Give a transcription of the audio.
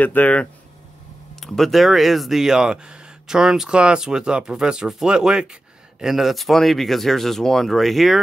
It there. But there is the Charms class with Professor Flitwick. And that's funny because here's his wand right here.